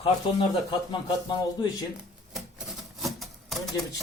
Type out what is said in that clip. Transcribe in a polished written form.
Kartonlar da katman katman olduğu için önce bir